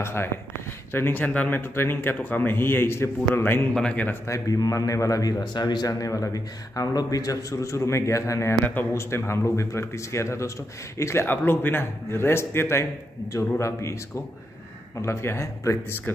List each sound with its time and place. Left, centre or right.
0.0 s a man's voice: left
1.6 s a man's voice: left
3.9 s speech: left
4.3 s speech: left
5.4 s speech: left
11.2 s a man's voice: left